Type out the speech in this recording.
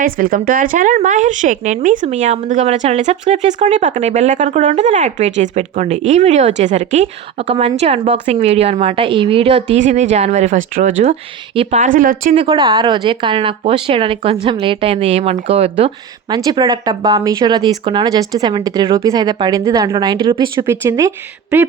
Guys, welcome to our channel Mahir Sheikh. నేను మీ సుమియా. ముందుగా మన ఛానల్ని సబ్స్క్రైబ్ చేసుకోండి, పక్కనే బెల్ ఐకాన్ కూడా ఉంటుంది, యాక్టివేట్ చేసి పెట్టుకోండి. ఈ వీడియో వచ్చేసరికి ఒక మంచి అన్బాక్సింగ్ వీడియో అనమాట. ఈ వీడియో తీసింది జనవరి 1 రోజు. ఈ పార్సిల్ వచ్చింది కూడా ఆ రోజే, కానీ నాకు పోస్ట్ చేయడానికి కొంచెం లేట్ అయింది, ఏమనుకోవద్దు. మంచి ప్రోడక్ట్ అబ్బా, మీషోలో తీసుకున్నాను. జస్ట్ 73 రూపీస్ అయితే పడింది. దాంట్లో 90 రూపీస్ చూపించింది. ప్రీ.